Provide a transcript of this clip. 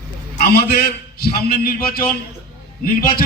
আমাদের সামনের নির্বাচন।